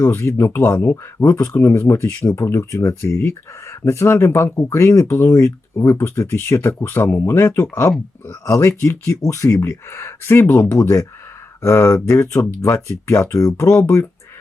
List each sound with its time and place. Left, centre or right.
0.0 s speech: left